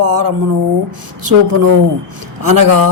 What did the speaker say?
వ్యాపారమును చూపును. అనగా.